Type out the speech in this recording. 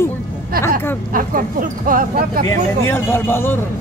Acapulco, Acapulco. Bienvenido a El Salvador.